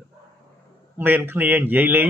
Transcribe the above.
មានគ្នានិយាយលេង។